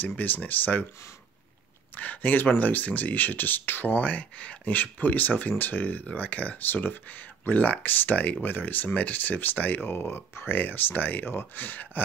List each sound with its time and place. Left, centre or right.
0.5 s speech: left
2.0 s speech: left